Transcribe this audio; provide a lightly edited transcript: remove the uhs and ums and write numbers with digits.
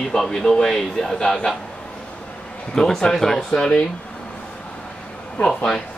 But we know where is it, agak-agak. No signs of swelling. Oh, fine.